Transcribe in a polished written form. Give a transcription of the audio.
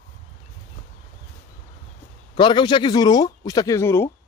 Klárka už taky vzhůru? Už taky vzhůru?